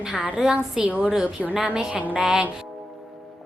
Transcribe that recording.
หาเรื่องสิวหรือผิวหน้าไม่แข็งแรง